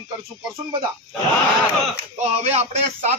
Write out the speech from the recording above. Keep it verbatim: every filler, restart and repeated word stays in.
કરશું કરશું ને બધા? તો હવે આપણે સાત.